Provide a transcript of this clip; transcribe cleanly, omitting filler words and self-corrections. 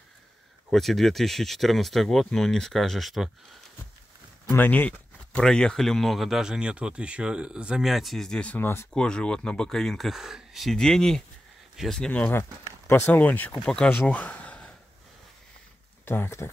Хоть и 2014 год, но не скажешь, что на ней проехали много. Даже нет вот еще замятий здесь у нас кожи вот на боковинках сидений. Сейчас немного по салончику покажу. Так.